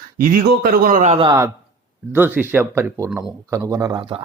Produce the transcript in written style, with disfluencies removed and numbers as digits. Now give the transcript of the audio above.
ఇదిగో కనుగొనరాదా, ఇదో శిష్య పరిపూర్ణము కనుగొనరాదా.